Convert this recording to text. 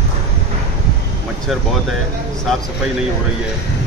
मच्छर बहुत है, साफ़ सफाई नहीं हो रही है।